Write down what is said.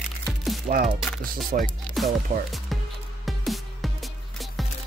Wow, this is like fell apart.